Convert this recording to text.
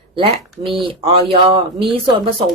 และมีอย.มีส่วนผสม